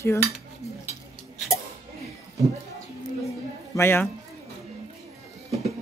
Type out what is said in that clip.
You. Maya.